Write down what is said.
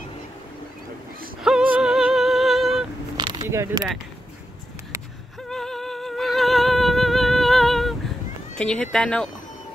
You gotta do that. Can you hit that note?